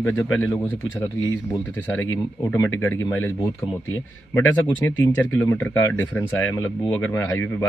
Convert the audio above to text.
जब पहले लोगों से पूछा था तो यही बोलते थे सारे कि ऑटोमेटिक गाड़ी की माइलेज बहुत कम होती है, बट ऐसा कुछ नहीं, 3-4 किलोमीटर का डिफरेंस आया। मतलब वो अगर मैं हाईवे पे बात